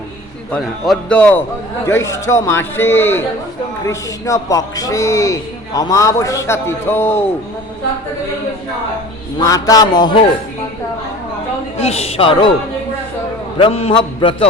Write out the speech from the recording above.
অদ্য জ্যৈষ্ঠ মাসে কৃষ্ণ পক্ষে অমাবস্যা তিথৌ মাতামহ ঈশ্বর ব্রহ্মব্রত।